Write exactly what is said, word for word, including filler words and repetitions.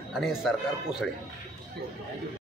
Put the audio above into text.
आणि हे सरकार कोसळेल.